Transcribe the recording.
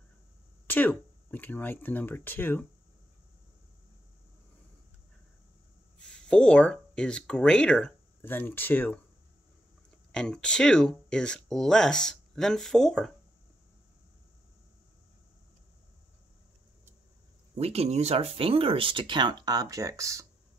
2. We can write the number 2. 4 is greater than 2, and 2 is less than 4. We can use our fingers to count objects.